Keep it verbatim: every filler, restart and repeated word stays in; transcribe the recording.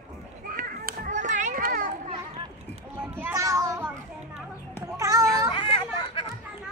我来了，我们高，高。